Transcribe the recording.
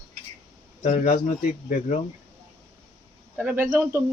তার রাজনৈতিক ব্যাকগ্রাউন্ড? তারা ব্যাকগ্রাউন্ড তো।